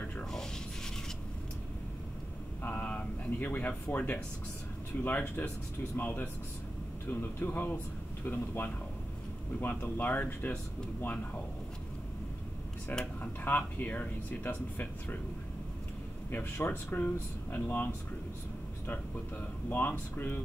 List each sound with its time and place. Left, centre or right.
0.2 s a sound: centre
2.6 s air conditioning: left
5.0 s speech: left
13.0 s speech: left
16.6 s speech: left
18.9 s speech: left